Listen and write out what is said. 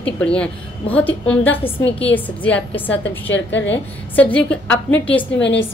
ही बढ़िया है, बहुत ही उम्दा किस्म की ये सब्ज़ी आपके साथ हम शेयर कर रहे हैं। सब्जियों के अपने टेस्ट में मैंने इसे।